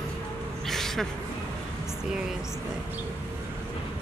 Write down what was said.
Seriously.